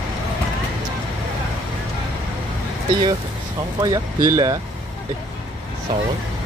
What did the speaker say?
Iya, siapa ya? Bella. Siapa?